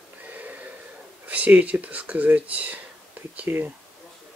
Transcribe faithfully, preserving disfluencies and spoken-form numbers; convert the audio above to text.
Все эти, так сказать, такие.